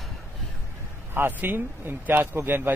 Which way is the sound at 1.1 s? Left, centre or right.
Right.